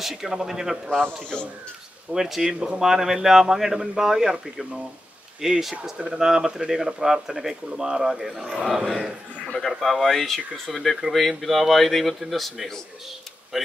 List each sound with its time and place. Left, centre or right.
0.0 s speech: centre
0.9 s a man's voice: left
2.1 s speech: centre
9.5 s speech: centre